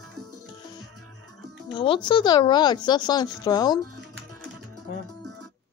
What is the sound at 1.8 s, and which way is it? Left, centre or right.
Speech, centre.